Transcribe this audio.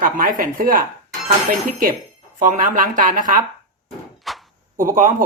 กับไม้แขวนเสื้อทำเป็นที่เก็บฟองน้ำล้างจานนะครับ อุปกรณ์ของผม